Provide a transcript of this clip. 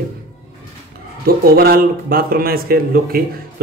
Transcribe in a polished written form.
तो ओवरऑल बात करूँ मैं इसके लुक की, तो।